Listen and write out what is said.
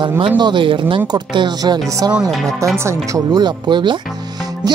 Al mando de Hernán Cortés realizaron la matanza en Cholula, Puebla, ya.